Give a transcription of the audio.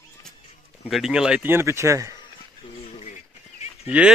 गड्डियां लाई दियां न पिच्छे। ये।